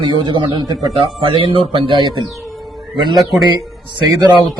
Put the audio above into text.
നിയോജക മണ്ഡലത്തിൽപ്പെട്ട പഴയന്നൂർ പഞ്ചായത്തിൽ വെള്ളക്കുടി സെയ്തറാവുത്തർ.